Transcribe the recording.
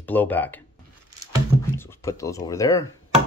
Blowback. So let's put those over there.